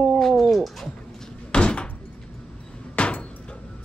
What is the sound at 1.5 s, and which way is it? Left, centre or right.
Door, left.